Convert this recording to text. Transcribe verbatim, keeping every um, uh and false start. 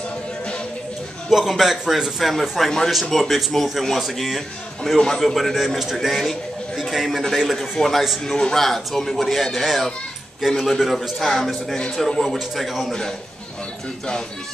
Welcome back, friends and family. Frank Martin, it's your boy Big Smooth here once again. I'm here with my good buddy today, Mister Danny. He came in today looking for a nice new ride. Told me what he had to have. Gave me a little bit of his time. Mister Danny, tell the world what you're taking home today. Uh, two thousand.